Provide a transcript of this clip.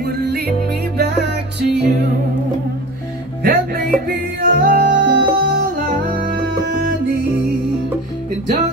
Would lead me back to you. That may be all I need. And